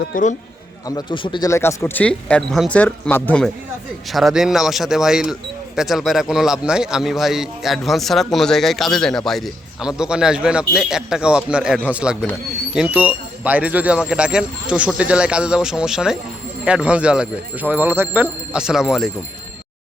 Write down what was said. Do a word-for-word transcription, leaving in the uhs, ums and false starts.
করুন। আমরা চৌষট্টি জেলায় কাজ করছি অ্যাডভান্সের মাধ্যমে। সারাদিন আমার সাথে ভাই পেঁচাল পায়রা কোনো লাভ নাই। আমি ভাই অ্যাডভান্স ছাড়া কোনো জায়গায় কাজে যাই না। বাইরে আমার দোকানে আসবেন আপনি, এক টাকাও আপনার অ্যাডভান্স লাগবে না। কিন্তু বাইরে যদি আমাকে ডাকেন, চৌষট্টি জেলায় কাজে যাবো, সমস্যা নেই, অ্যাডভান্স দেওয়া লাগবে। তো সবাই ভালো থাকবেন, আসসালামু আলাইকুম।